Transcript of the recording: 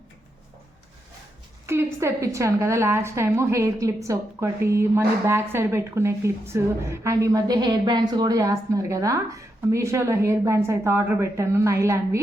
Clips తెప్పించాను కదా last time, hair clips ఒక్కటి, మళ్ళీ బ్యాక్ సైడ్ పెట్టుకునే క్లిప్స్. అండ్ ఈ మధ్య హెయిర్ బ్యాండ్స్ కూడా చేస్తున్నారు కదా, మీషోలో హెయిర్ బ్యాండ్స్ అయితే ఆర్డర్ పెట్టాను నైలాన్వి.